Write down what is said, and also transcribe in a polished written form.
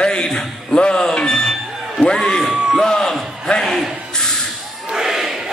Hate, love, we love hate.